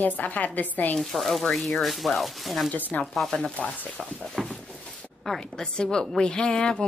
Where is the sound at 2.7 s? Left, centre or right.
Left.